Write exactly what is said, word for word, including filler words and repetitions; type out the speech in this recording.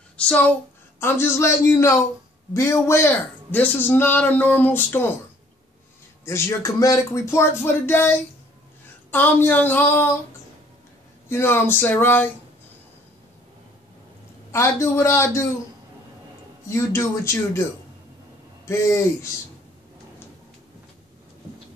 So I'm just letting you know, be aware, this is not a normal storm. This is your Kemetic report for the day. I'm Young Hogg. You know what I'm saying, right? I do what I do. You do what you do. Peace.